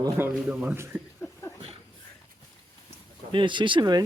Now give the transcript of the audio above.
Video ಮಾಡ್ತಾರೆ. ಏ ಶಿಷ್ಯನ.